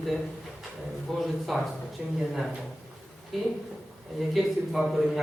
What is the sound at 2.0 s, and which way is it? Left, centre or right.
Speech, centre.